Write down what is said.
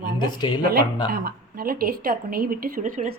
இந்த ஸ்டைலில் பண்ணா. ஆமாம், நல்லா டேஸ்ட்டாக இருக்கும். நெய் விட்டு சுட சுட.